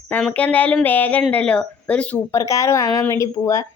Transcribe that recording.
നമുക്കെന്തായാലും വേഗം ഉണ്ടല്ലോ ഒരു സൂപ്പർ കാർ വാങ്ങാൻ വേണ്ടി പോവാ.